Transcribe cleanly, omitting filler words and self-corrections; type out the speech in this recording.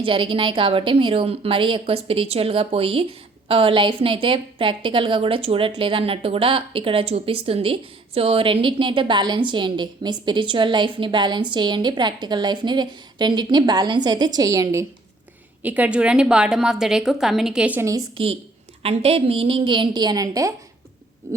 జరిగినాయి కాబట్టి మీరు మరీ ఎక్కువ స్పిరిచువల్గా పోయి లైఫ్ని అయితే ప్రాక్టికల్గా కూడా చూడట్లేదు అన్నట్టు కూడా ఇక్కడ చూపిస్తుంది. సో రెండింటిని అయితే బ్యాలెన్స్ చేయండి. మీ స్పిరిచువల్ లైఫ్ని బ్యాలెన్స్ చేయండి, ప్రాక్టికల్ లైఫ్ని, రెండింటిని బ్యాలెన్స్ అయితే చేయండి. ఇక్కడ చూడండి, bottom of the deck communication is key. అంటే మీనింగ్ ఏంటి అని అంటే.